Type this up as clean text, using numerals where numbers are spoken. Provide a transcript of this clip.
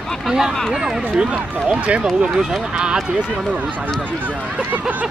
係啊，而家到我哋選港姐冇用，要搶亞姐先揾到老細㗎，知唔知啊？